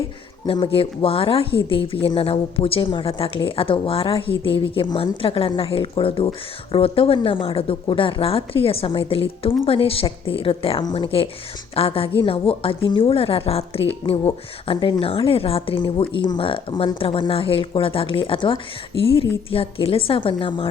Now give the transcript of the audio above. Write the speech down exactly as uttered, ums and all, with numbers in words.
ನಮಗೆ ವಾರಾಹಿ ದೇವಿಯನ್ನು ನಾವು ಪೂಜೆ ಮಾಡೋದಾಗಲಿ ಅಥವಾ ವಾರಾಹಿ ದೇವಿಗೆ ಮಂತ್ರಗಳನ್ನು ಹೇಳ್ಕೊಳ್ಳೋದು, ವ್ರತವನ್ನು ಮಾಡೋದು ಕೂಡ ರಾತ್ರಿಯ ಸಮಯದಲ್ಲಿ ತುಂಬಾ ಶಕ್ತಿ ಇರುತ್ತೆ ಅಮ್ಮನಿಗೆ. ಹಾಗಾಗಿ ನಾವು ಹದಿನೇಳರ ರಾತ್ರಿ ನೀವು ಅಂದರೆ ನಾಳೆ ರಾತ್ರಿ ನೀವು ಈ ಮ ಮಂತ್ರವನ್ನು ಹೇಳ್ಕೊಳ್ಳೋದಾಗಲಿ ಅಥವಾ ಈ ರೀತಿಯ ಕೆಲಸವನ್ನು.